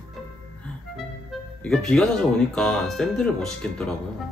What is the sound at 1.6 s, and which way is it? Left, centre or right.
Speech, centre.